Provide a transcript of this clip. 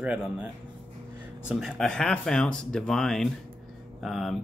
Thread on that. A half ounce Divine.